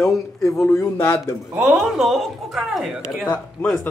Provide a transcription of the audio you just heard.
Não evoluiu nada, mano. Ô, louco, caralho. Aqui, tá... Mano, você tá